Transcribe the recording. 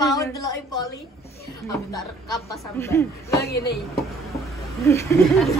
Mau deloki poli. Aku tak rekam pas sampe. Gua gini.